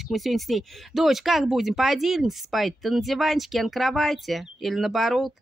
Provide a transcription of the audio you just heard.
Мы сегодня с ней. Дочь, как будем по отдельности спать? Ты на диванчике, я на кровати? Или наоборот?